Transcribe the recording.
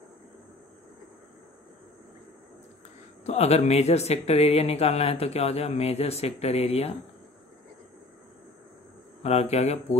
तो अगर major sector area निकालना है तो क्या हो जाएगा, major sector area और क्या हो गया?